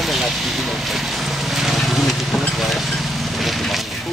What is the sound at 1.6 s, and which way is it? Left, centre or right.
Vehicle, centre.